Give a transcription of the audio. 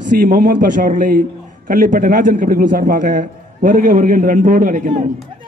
C Mohammed பாஷா அவர்களை கள்ளிப்பேட்டை ராஜன் கபடி குழு சார்பாக வருக வருக என்று அன்போடு அழைக்கின்றோம்.